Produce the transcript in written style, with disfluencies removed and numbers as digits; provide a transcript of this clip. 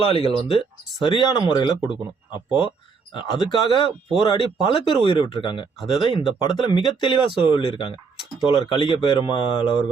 முதலாளிகள் வந்து சரியான முறையில் கொடுக்கணும். அப்போது அதுக்காக போராடி பல பேர் உயிரை விட்டுருக்காங்க. அதை தான் இந்த படத்தில் மிக தெளிவாக சொல்லியிருக்காங்க. தோழர் கலிக பெருமாள்.